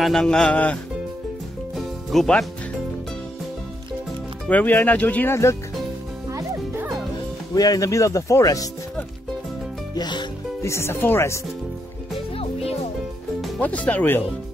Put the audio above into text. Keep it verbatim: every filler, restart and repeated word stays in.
Ng uh, gubat. Where we are now, Georgina? Look. I don't know. We are in the middle of the forest. Yeah, this is a forest. It's not real. What is not real?